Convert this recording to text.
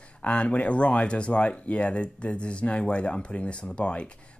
And when it arrived, I was like, yeah, there's no way that I'm putting this on the bike.